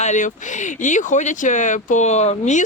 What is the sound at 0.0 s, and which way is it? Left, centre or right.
Speech, left.